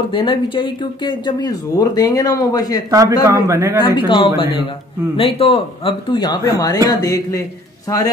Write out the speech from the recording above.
देना भी चाहिए, क्योंकि जब ये जोर देंगे ना मुबशिर तभी काम बनेगा, तभी काम बनेगा। नहीं तो अब तू यहाँ पे हमारे यहाँ देख ले, सारे।